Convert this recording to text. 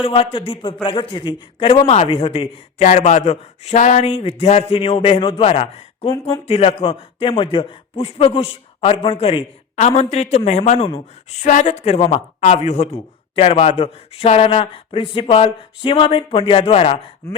શરૂઆત દીપ પ્રાગટ્યથી કરવામાં આવી હતી. ત્યારબાદ શાળાની વિદ્યાર્થીનીઓ બહેનો દ્વારા કુમકુમ તિલક તેમજ પુષ્પગુચ્છ અર્પણ કરી આમંત્રિત મહેમાનોનું સ્વાગત કરવામાં આવ્યું હતું. ત્યારબાદ શાળાના પ્રિન્સિપાલ સીમાબેન પંડ્યા દ્વારા.